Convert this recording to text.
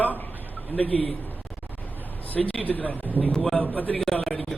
இன்னைக்கு செஞ்சுட்டு இருக்கிறாங்க. இன்னைக்கு பத்திரிகையாளர் அடிக்கிறோம்.